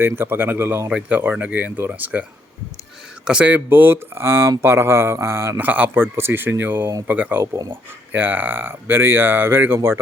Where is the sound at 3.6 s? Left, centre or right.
Right.